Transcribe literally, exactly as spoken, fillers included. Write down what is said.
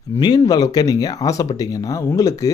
மீன் வளர்க்க நீங்கள் ஆசைப்பட்டீங்கன்னா உங்களுக்கு.